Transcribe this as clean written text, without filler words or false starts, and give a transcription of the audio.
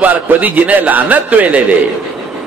مبارک په دې جنۍ لعنت ویلی دی.